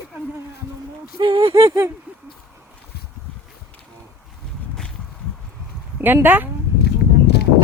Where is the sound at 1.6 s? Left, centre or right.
Right.